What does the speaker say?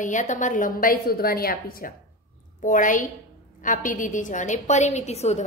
અહીંયા તમારે લંબાઈ શોધવાની આપી છે, પહોળાઈ આપી દીધી છે અને પરિમિતિ શોધવાની.